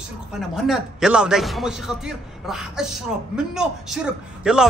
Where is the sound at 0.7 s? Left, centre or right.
Centre.